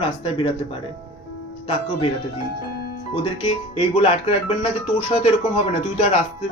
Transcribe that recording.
রাস্তায় বেরাতে পারে, তাকেও বেরাতে দিন। ওদেরকে এই বলে আটকে রাখবেন না যে তোর সাথে এরকম হবে না, তুই তো আর রাস্তায়।